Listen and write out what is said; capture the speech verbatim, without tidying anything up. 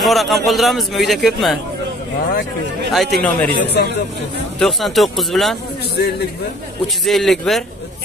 Raqam qoldiramizmi? Uyda ko'pmi? Ha, ko'p. Ayting nomeringizni. to'qson to'qqiz. to'qson to'qqiz bilan uch yuz ellik bir. uch yuz ellik bir.